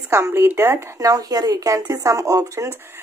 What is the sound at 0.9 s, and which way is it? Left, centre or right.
Speech, right.